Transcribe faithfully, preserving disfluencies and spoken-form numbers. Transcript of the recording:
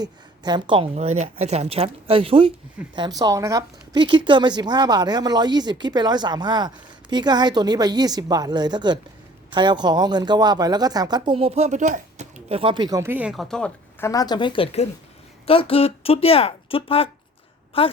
แถมกล่องเลยเนี่ยไอแถมแชทเอ้ยชุยแถมซองนะครับ พี่คิดเกินไป สิบห้า บาทนะครับมัน ร้อยยี่สิบ คิดไป ร้อยสามสิบห้า พี่ก็ให้ตัวนี้ไป ยี่สิบ บาทเลย ถ้าเกิดใครเอาของเอาเงินก็ว่าไปแล้วก็แถมการ์ด promo เพิ่มไปด้วย เป็นความผิดของพี่เองขอโทษครั้งหน้าจะไม่ให้เกิดขึ้น ก็คือชุดเนี่ยชุดภาค ภาค